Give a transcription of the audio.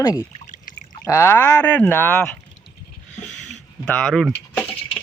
নাকি? আরে না, দারুণ।